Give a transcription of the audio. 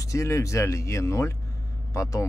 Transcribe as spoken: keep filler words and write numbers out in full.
Взяли Е ноль, потом.